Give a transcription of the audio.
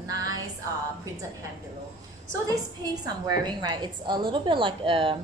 Nice printed hem below. So this piece I'm wearing, right, it's a little bit like a